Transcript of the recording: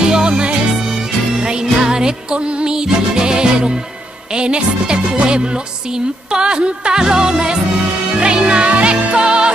Reinaré con mi dinero en este pueblo sin pantalones. Reinaré con